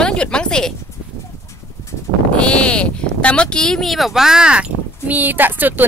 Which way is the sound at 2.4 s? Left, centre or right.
Centre.